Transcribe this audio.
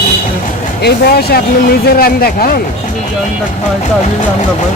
এই বয়সে আপনি নিজের রান্না খান? রান্না খাই, কাজে রান্না।